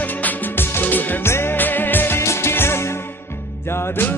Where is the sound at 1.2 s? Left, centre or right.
Left.